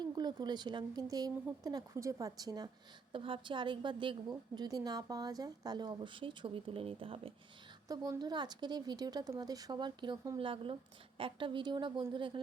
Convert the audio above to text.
অনেকগুলো তুলেছিলাম, কিন্তু এই মুহূর্তে না খুঁজে পাচ্ছি না। তো ভাবছি আরেকবার দেখব, যদি না পাওয়া যায় তাহলে অবশ্যই ছবি তুলে নিতে হবে। তো বন্ধুরা, আজকের এই ভিডিওটা তোমাদের সবার কীরকম লাগলো? একটা ভিডিও না বন্ধুরা এখানে।